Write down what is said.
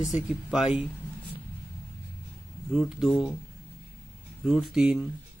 जैसे कि पाई, √2, √3।